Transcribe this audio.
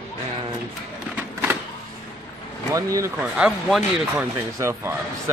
And one unicorn. I have one unicorn thing so far.